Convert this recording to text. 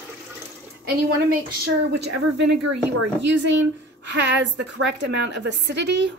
And you want to make sure whichever vinegar you are using has the correct amount of acidity.